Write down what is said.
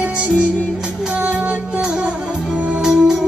心来等。